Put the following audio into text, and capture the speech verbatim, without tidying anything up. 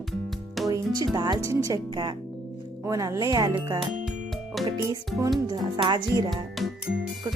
ఓ inch దాల్చిన చెక్క, ఓ నల్ల యాలుక, ఒక టీ స్పూన్ సాజీరా, ఒక.